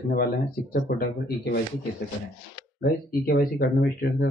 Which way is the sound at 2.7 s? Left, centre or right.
Left.